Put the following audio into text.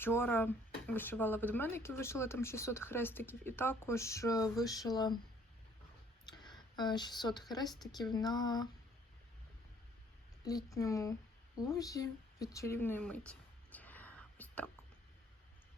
Вчора вишивала ведмедиків, вишила там 600 хрестиків, і також вишила 600 хрестиків на літньому лузі від чарівної миті. Ось так.